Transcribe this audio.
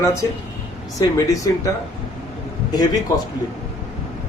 আছে, সেই মেডিসিনটা হেভি কস্টলি।